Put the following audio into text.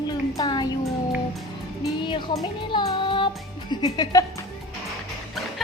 ลืมตาอยู่ นี่เขาไม่ได้หลับ